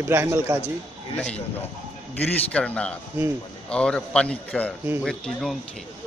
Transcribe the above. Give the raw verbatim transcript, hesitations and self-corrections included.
इब्राहिम अल्काजी। नहीं, नो, गिरीश कर्नाड और पनिकर, वे तीनों थे।